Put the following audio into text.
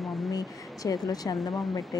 Mummy చేతిలో చందమామ పెట్టేసి.